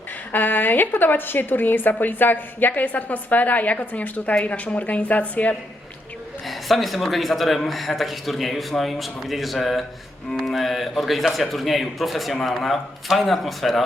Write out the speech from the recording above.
Jak podoba Ci się turniej w Zapolicach? Jaka jest atmosfera? Jak oceniasz tutaj naszą organizację? Sam jestem organizatorem takich turniejów, no i muszę powiedzieć, że organizacja turnieju profesjonalna, fajna atmosfera.